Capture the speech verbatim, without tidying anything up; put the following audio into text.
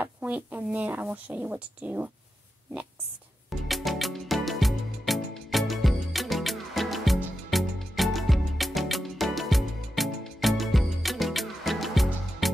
Point, and then I will show you what to do next.